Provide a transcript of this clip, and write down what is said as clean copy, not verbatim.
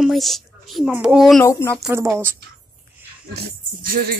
Hey, mama. Oh, nope, not for the balls.